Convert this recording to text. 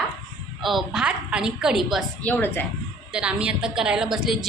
भात आणि कढी, बस एवढंच आहे. तर आम्ही आता करायला बसले.